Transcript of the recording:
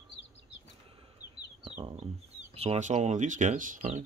So when I saw one of these guys, I